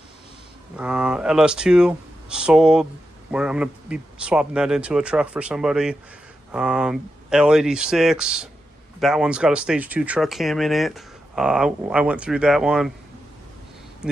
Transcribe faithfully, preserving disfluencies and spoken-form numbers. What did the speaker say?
Uh, L S two sold, where I'm gonna be swapping that into a truck for somebody. Um, L eighty-six, that one's got a stage two truck cam in it. Uh, I, I went through that one.